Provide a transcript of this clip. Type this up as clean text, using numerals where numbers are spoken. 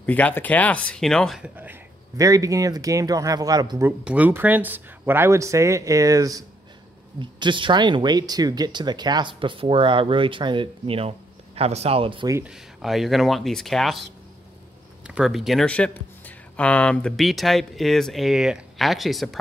We got the CAS, you know, very beginning of the game, don't have a lot of blueprints. What I would say is just try and wait to get to the CAS before really trying to, you know, have a solid fleet. You're going to want these CAS for a beginner ship. The B type is a actually